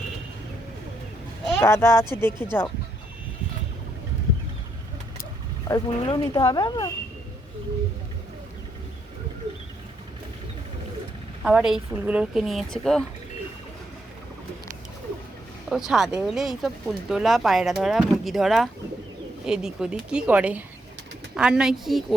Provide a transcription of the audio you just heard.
কাদা আছে, দেখে যাও। ওই ফুলগুলোও নিতে হবে আবার। আবার এই ফুলগুলোকে নিয়েছে গো। ও ছাদে এলে এইসব ফুল তোলা, পায়রা ধরা, মুরগি ধরা, এদিক ওদিক কি করে আর নয় কি।